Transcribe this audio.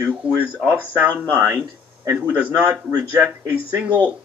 Who is of sound mind and who does not reject a single